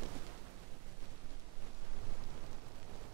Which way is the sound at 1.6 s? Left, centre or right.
Right.